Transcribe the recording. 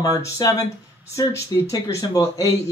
March 7th. Search the ticker symbol